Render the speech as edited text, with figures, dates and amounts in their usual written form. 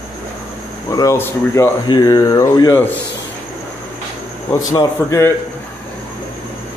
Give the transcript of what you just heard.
What else do we got here? Oh yes, let's not forget.